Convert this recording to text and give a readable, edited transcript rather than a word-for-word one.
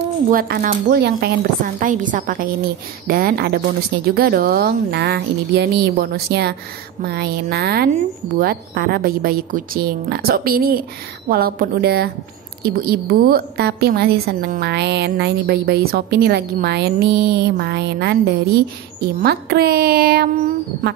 Buat anabul yang pengen bersantai bisa pakai ini. Dan ada bonusnya juga dong. Nah, ini dia nih bonusnya, mainan buat para bayi-bayi kucing. Nah, Sopi ini walaupun udah ibu-ibu tapi masih seneng main. Nah, ini bayi-bayi Sopi nih lagi main nih, mainan dari Imakrem.